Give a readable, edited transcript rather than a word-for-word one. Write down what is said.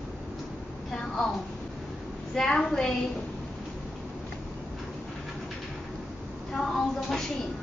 Turn on. Then we turn on the machine.